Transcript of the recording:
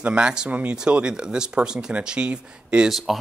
The maximum utility that this person can achieve is